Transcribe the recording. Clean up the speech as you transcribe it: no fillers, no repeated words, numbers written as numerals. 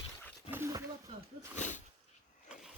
Birini dolap taktık.